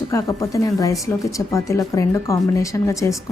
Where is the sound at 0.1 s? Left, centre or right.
Centre.